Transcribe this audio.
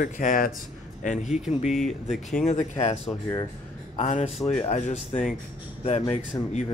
Cats, and he can be the king of the castle here. Honestly, I just think that makes him even